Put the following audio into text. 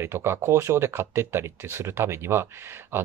りとか、交渉で勝ってったりってするためには、